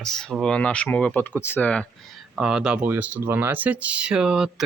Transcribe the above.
В нашому випадку це W112.